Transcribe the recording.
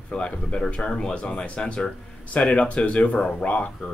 for lack of a better term, was on my sensor. Set it up so it was over a rock or